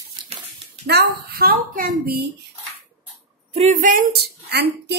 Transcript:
Now, how can we prevent and take